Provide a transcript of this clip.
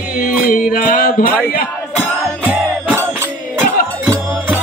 भैया।